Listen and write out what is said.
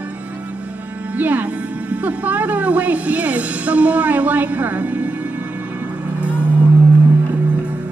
Yes, the farther away she is, the more I like her.